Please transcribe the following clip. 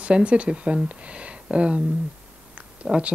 Sensitive and I